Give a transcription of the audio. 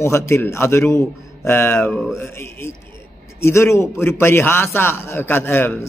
സമൂഹത്തിൽ ഇതൊരു പരിഹാസ.